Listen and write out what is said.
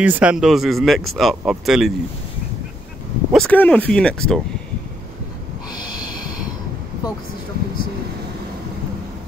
Sandals is next up, I'm telling you. What's going on for you next though? Focus is dropping soon.